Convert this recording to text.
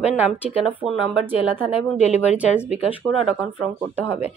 নাম, ঠিকানা, phone number, জেলা, থানা এবং ডেলিভারি চার্জ বিকাশ করে অর্ডার কনফার্ম করতে হবে।